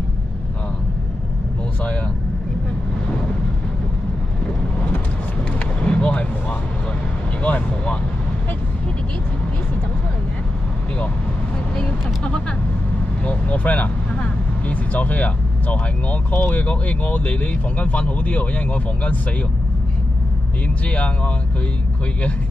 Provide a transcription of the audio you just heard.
啊，冇晒啊！如果係木啊，冇晒。如果係木啊，佢哋幾時走出嚟嘅？呢個你要朋友啊？我 friend 啊，啊幾時走出去啊？就係我 call 佢講，我嚟你房間瞓好啲喎，因為我房間死喎。點知啊，佢嘅。